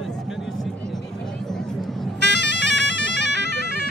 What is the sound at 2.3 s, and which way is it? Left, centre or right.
Bagpipes, left.